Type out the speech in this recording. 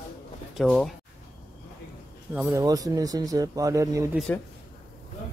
જો આ બધા વોશિંગ મશીન છે, પાવડર ને બધું છે.